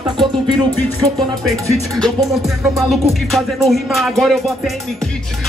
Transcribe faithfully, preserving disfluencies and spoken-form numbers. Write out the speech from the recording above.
Quando vira o beat que eu tô na apetite. Eu vou mostrando o maluco que fazendo rima, agora eu vou até em kit.